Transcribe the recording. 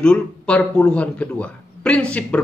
Judul Perpuluhan Kedua. Prinsip.